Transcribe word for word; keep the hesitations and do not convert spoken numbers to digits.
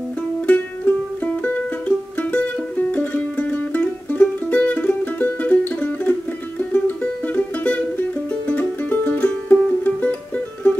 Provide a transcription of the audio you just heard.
(no speech)